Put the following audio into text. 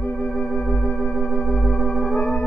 (no speech)